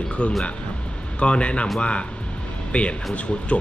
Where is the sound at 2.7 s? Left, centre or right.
Left.